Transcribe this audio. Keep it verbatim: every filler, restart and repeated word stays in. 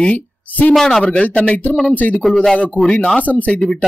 சீமான் அவர்கள் தன்னை திருமணம் செய்து கொள்வதாக கூறி நாசம் செய்துவிட்டார்.